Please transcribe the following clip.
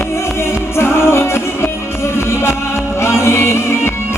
เย็นเจ้าจะได้เป็นเศรษฐีบ้านไร่